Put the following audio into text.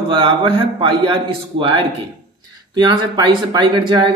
बराबर है पाई are square के। तो यहाँ से पाई से पाई कट जाएगा।